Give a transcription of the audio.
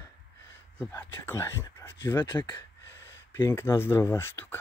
Zobaczcie, kolejny prawdziweczek. Piękna, zdrowa sztuka.